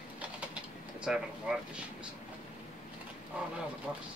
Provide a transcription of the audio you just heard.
It's having a lot of issues. Oh no, the box.